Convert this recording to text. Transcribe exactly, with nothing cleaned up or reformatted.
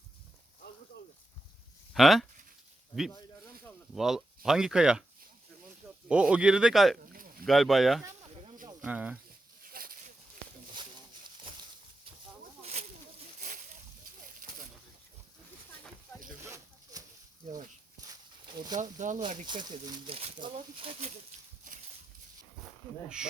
Ha? Bir... Val hangi kaya? O o geride gal- galiba ya. Ha. Yavaş. O da, dal var, dikkat edin. Dal. Dala dikkat edin.